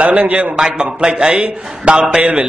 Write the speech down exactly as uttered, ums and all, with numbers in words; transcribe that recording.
ឡូវហ្នឹងយើងមិនបាច់បំភ្លេចអីដល់ពេលវេ